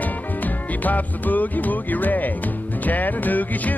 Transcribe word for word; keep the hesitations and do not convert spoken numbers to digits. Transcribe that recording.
He pops the boogie woogie rag, the Chattanooga.